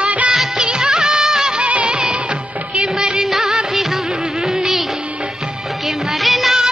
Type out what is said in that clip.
किया है कि मरना भी हमने, कि मरना।